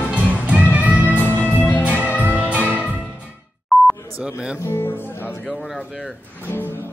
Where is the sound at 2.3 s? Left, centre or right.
Right.